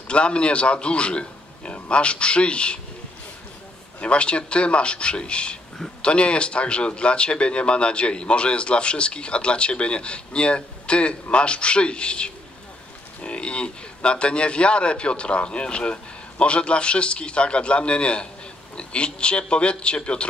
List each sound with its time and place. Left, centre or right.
0.1 s speech: left
4.0 s speech: left